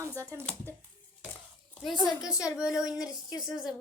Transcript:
Zaten bitti. Neyse arkadaşlar, böyle oyunlar istiyorsanız.